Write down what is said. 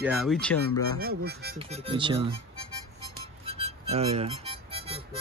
Yeah, we chilling, bro. We chilling. Oh, yeah.